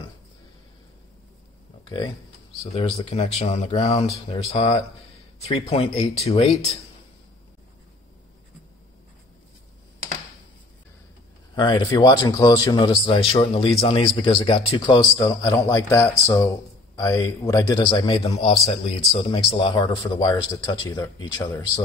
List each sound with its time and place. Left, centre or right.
1.9 s speech: centre
11.5 s speech: centre